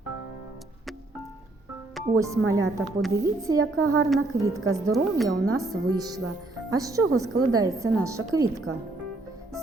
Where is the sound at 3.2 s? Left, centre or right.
Centre.